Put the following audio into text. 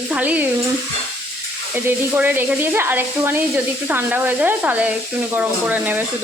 থালি ready করে রেখে দিয়েছে, আর একটুখানি যদি একটু ঠান্ডা হয়ে যায় তাহলে একটু গরম করে নেবে শুধু।